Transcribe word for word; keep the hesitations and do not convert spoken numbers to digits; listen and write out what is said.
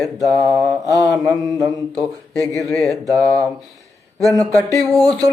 ఆనందంతో ఎగిరేద్దాం. వెనుకటి ఊసులు.